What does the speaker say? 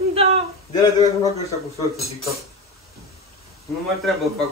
Da. De la trebuia să fac așa cu șorțul de cap. Nu mai treabă fac.